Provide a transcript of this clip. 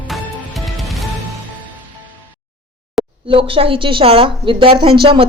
लोकशाहीची शाळा, विद्यार्थ्यांच्या.